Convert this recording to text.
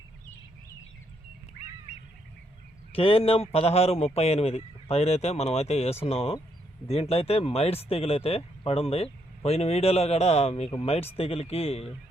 KNM 1638 పైరు అయితే మనం అయితే వేస్తున్నాము. దీంట్లో అయితే మైట్స్ తెగులు అయితే పడుంది. పోయిన వీడియోలో కూడా మీకు మైట్స్ తెగులకి